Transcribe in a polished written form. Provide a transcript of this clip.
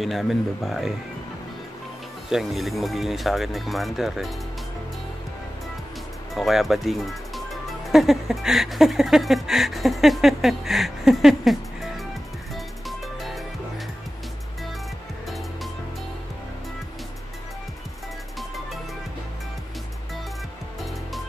Namin babae. Siya, ang hilig mag sa akin ni Commander eh. O kaya bading.